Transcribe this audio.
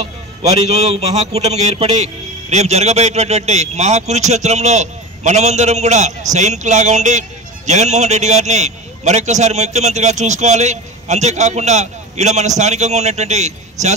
వారి ఈరోజు మహాకూటమిగా ఏర్పడి రేపు జరగబోయేటటువంటి మహాకురుక్షేత్రంలో మనమందరం కూడా సైనికులాగా ఉండి జగన్మోహన్ రెడ్డి గారిని మరొక్కసారి ముఖ్యమంత్రిగా చూసుకోవాలి. అంతేకాకుండా ఇక్కడ మన స్థానికంగా ఉన్నటువంటి